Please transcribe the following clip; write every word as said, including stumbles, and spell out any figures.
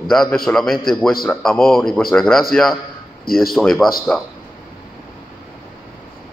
Dadme solamente vuestro amor y vuestra gracia, y esto me basta.